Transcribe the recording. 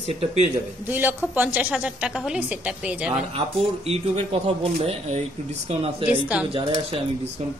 সেটটা পেয়ে যাবে। 2,50,000 টাকা হলে সেটটা পেয়ে যাবে। আর আপুর ইউটিউবের কথা বললে একটু ডিসকাউন্ট আছে। ইউটিউবে যারা আসে আমি ডিসকাউন্ট।